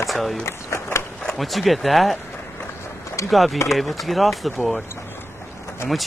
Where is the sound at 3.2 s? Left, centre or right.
Centre.